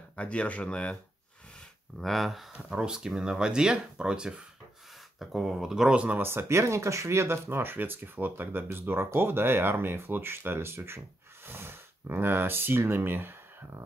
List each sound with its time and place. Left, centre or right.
0.1 s speech: centre
2.0 s speech: centre
2.5 s speech: centre
6.1 s speech: right